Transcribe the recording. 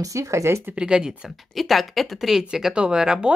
В хозяйстве пригодится. Итак, это третья готовая работа.